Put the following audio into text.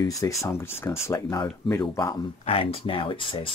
Use this, I'm just going to select no, middle button, and now it says